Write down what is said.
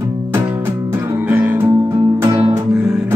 (no speech)